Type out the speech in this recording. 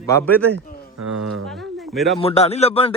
بابے تے۔ ہاں، میرا منڈا نہیں لبھن۔